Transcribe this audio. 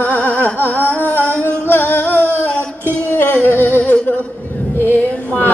Lakilo.